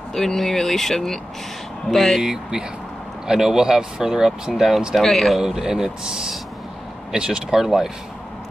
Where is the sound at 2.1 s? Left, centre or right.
Right.